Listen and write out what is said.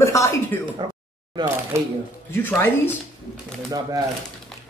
What did I do? I don't know. I hate you. Did you try these? Yeah, they're not bad.